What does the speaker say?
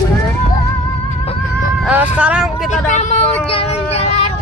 Sekarang kita mau jalan-jalan.